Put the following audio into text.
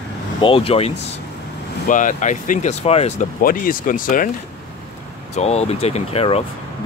Ball joints. But I think as far as the body is concerned, it's all been taken care of.